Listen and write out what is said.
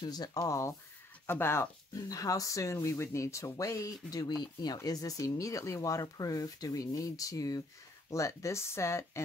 At all about how soon we would need to wait. Do we, you know, is this immediately waterproof? Do we need to let this set?